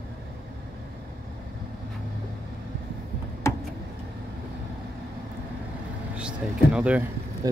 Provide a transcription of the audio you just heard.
Just take another